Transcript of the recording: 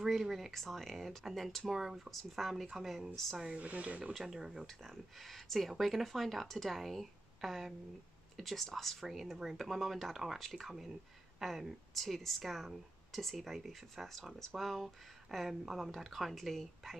Really, really excited. And then tomorrow we've got some family coming, so we're going to do a little gender reveal to them. So yeah, we're going to find out today, just us three in the room, but my mum and dad are actually coming to the scan to see baby for the first time as well. My mum and dad kindly paid.